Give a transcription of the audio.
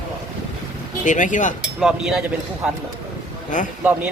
ติดไหมคิดว่า รอบนี้น่าจะเป็นผู้พันอะ ฮะ รอบนี้